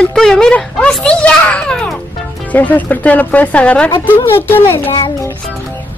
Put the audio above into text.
El tuyo, mira. ¡Oh, sí, ya! Si eso es, pero tú ya lo puedes agarrar. I think I can allow.